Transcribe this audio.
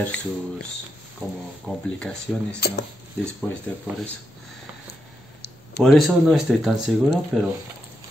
Sus como complicaciones, ¿no? Después de por eso. Por eso no estoy tan seguro, pero.